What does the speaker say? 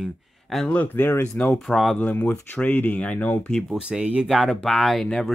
And look, there is no problem with trading. I know people say you gotta buy, never